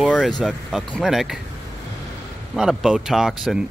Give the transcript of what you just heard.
Is a clinic, a lot of Botox and